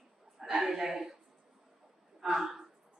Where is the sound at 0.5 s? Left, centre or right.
Centre.